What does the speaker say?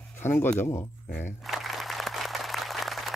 사는 거죠 뭐. 예.